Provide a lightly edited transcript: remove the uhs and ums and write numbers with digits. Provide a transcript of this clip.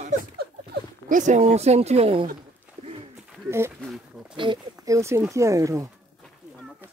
Questo è un sentiero. È un sentiero.